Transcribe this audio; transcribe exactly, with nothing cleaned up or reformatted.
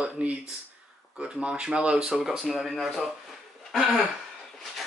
Needs good marshmallows, so we've got some of them in there as well.